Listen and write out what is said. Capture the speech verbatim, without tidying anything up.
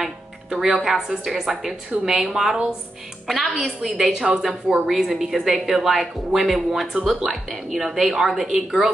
Like the Real Cow Sister is like their two main models. And obviously they chose them for a reason, because they feel like women want to look like them. You know, they are the it girls.